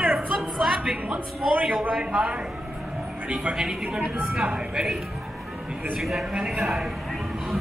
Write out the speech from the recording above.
Flip-flapping, once more you'll ride high. Ready for anything under the sky. Ready? Because you're that kind of guy.